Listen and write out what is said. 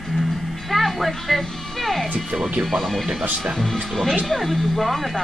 That was the shit! Sitten voi kilpailla muiden kanssa sitä niistä tuloksista. Maybe I was wrong about.